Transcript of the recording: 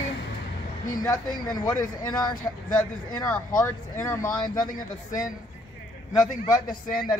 Be nothing than what is in our hearts, in our minds, nothing but the sin, nothing but the sin that